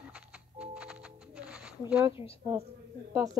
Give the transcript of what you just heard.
George response.